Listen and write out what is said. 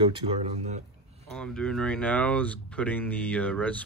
Go too hard on that. All I'm doing right now is putting the red